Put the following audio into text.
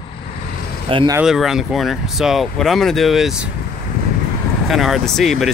And I live around the corner. So what I'm gonna do is, kind of hard to see, but it